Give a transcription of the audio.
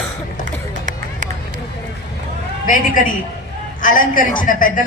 వేదికని అలంకరించిన పెద్దలు.